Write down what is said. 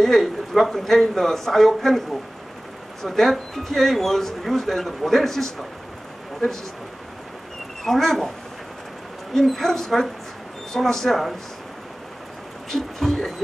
Do not contain the thiophene group. So that PTA was used as the model system. However, in perovskite solar cells, PTA